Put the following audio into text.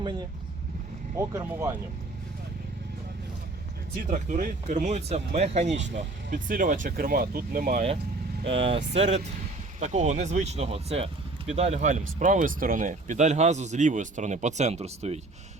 Мені по кермуванню. Ці трактори кермуються механічно. Підсилювача керма тут немає. Серед такого незвичного це педаль гальм з правої сторони, педаль газу з лівої сторони, по центру стоїть.